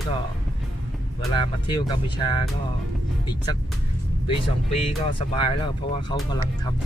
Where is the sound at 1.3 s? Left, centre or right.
Centre.